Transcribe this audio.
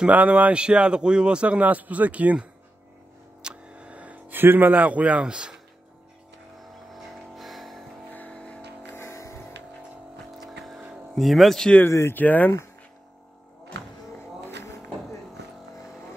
Mana shu yerda qo'yib olsak, nasib bo'lsa keyin firmalar qo'yamiz. Ne'mat shu yerda ekan.